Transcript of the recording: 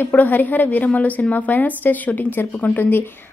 ఇప్పుడు Harihara Veeramallu cinema final stage shooting జరుపుకుంటుంది.